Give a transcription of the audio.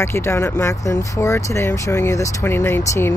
Jackie down at Macklin Ford. Today I'm showing you this 2019